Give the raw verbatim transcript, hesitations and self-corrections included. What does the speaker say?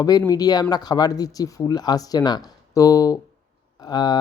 টবের মিডিয়ায় আমরা খাবার দিচ্ছি, ফুল আসছে না। তো।